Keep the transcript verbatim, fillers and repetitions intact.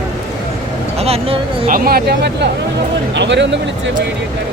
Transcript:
അത് മാറ്റാൻ പറ്റില്ല. അവരൊന്ന് വിളിച്ച് മീഡിയക്കാർ.